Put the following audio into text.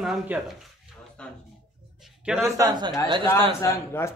नाम क्या था? क्या नाम था? राजस्थान संघ। राजस्थान संघ।